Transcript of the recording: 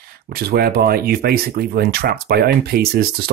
which is whereby you've basically been trapped by your own pieces to stop.